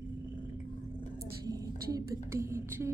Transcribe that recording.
G G B D G.